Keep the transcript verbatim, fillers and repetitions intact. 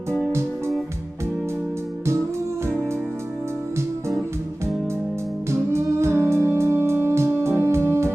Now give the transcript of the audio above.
(no speech)